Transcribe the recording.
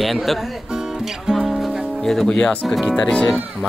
And तक। ये देखो, ये आज का गिटारिस्ट है।